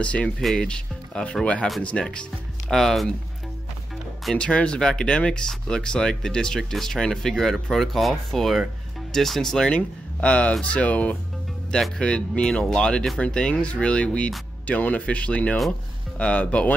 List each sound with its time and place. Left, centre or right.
0.0 s speech: left
2.7 s speech: centre
4.4 s speech: left
9.7 s speech: left